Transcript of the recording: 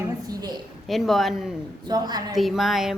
มันสีแดง เห็นบ่อัน สองอัน ตีไม้